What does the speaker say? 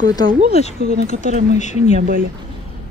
Какую-то улочку, на которой мы еще не были.